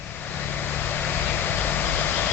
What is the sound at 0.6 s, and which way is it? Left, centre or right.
Vehicle, left.